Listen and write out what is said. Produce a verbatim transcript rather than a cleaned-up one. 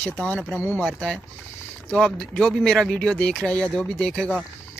शैतान अपना मुंह मारता है। तो आप जो भी मेरा वीडियो देख रहा है या जो भी देखेगा।